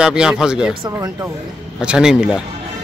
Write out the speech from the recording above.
आप यहाँ फंस गए? 1.25 घंटा हो गया। अच्छा, नहीं मिला।